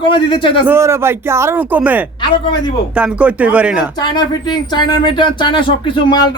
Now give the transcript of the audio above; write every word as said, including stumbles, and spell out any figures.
কমে দিতে চাইতাছি। ওরে ভাই, কি আরো কমে? আরো কমে দিব। তা আমি কইতেই পারি না। China fitting, China metre, China সবকিছু মাল।